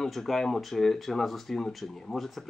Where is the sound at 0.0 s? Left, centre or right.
Centre.